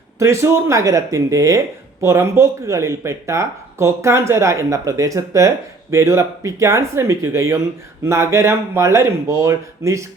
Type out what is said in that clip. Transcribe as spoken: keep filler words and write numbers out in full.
തൃശ്ശൂർ നഗരത്തിന്റെ പുറമ്പോക്കുകളിൽപ്പെട്ട കൊക്കാഞ്ചിറ എന്ന പ്രദേശത്ത് വേരുറപ്പിക്കാൻ ശ്രമിക്കുകയും നഗരം വളരുമ്പോൾ നിഷ്.